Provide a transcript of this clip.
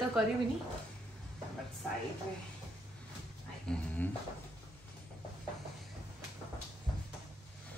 ତ କରିବିନି, ବଟ୍ ସାଇଡ଼ରେ।